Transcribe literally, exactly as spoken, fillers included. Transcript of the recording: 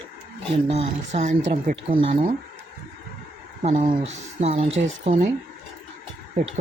నిన్న సాయంత్రం పెట్టుకున్నాను. మనం స్నానం చేసుకొని పెట్టుకో.